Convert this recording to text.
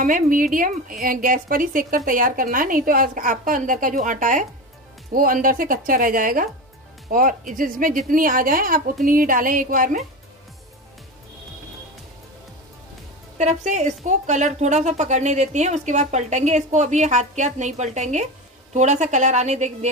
हमें medium gas पर ही सेक कर तैयार करना है, नहीं तो आपका अंदर का जो आटा है वो अंदर से कच्चा रह जाएगा। और जिसमें जितनी आ जाए आप उतनी ही डालें एक बार में। तरफ से इसको कलर थोड़ा सा पकड़ने देती हैं, उसके बाद पलटेंगे इसको। अभी हाथ के हाथ नहीं पलटेंगे, थोड़ा सा कलर आने।